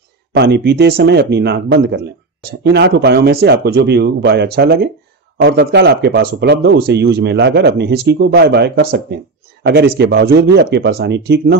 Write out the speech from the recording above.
पानी पीते समय अपनी नाक बंद कर लें। इन 8 उपायों में से आपको जो भी उपाय अच्छा लगे और तत्काल आपके पास उपलब्ध हो उसे यूज में लाकर अपनी हिचकी को बाय बाय कर सकते हैं। अगर इसके बावजूद भी आपकी परेशानी ठीक न